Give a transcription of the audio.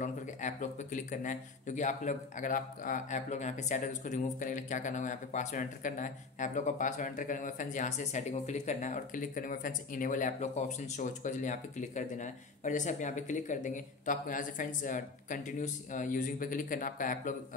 Down करके app lock पे click करना है, जो कि आप लोग अगर आप ऐप लॉक यहाँ पे सेट है तो उसको रिमूव करने के लिए क्या करना होगा, यहाँ पे पासवर्ड एंटर करना है। ऐप लॉक का पासवर्ड एंटर करने के बाद फ्रेंड्स यहाँ से सेटिंग को क्लिक करना है और क्लिक करने के बाद friends enable app lock का ऑप्शन शो हो चुका है, यहाँ पे क्लिक कर देना है। और जैसे आप यहाँ पे क्लिक कर देंगे तो आपको यहाँ से friends continuous using पे क्लिक करना, आपका ऐप लॉक।